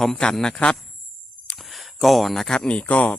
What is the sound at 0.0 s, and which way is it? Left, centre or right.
Speech, centre.